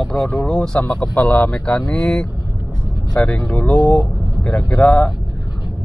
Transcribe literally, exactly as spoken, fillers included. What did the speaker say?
Ngobrol dulu sama kepala mekanik, sharing dulu kira-kira.